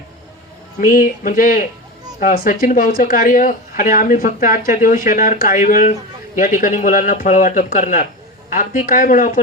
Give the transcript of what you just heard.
मी म्हणजे सचिन भाऊचं कार्य आणि आम्ही फक्त आजच्या दिवस येणार, काही वेळ या ठिकाणी मुलांना फळ वाटप करणार. अगदी काय म्हणू आपण.